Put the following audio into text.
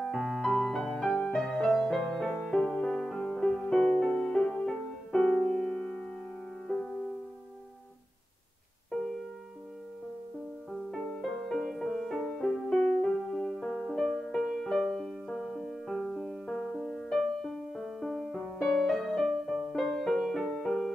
(no speech)